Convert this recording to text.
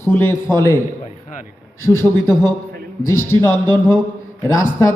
ফুলে ফলে সুশোভিত হোক, দৃষ্টিনন্দন হোক, রাস্তা।